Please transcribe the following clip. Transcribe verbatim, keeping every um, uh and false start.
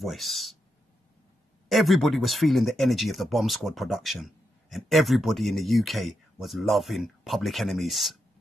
Voice. Everybody was feeling the energy of the Bomb Squad production, and everybody in the U K was loving Public Enemy's.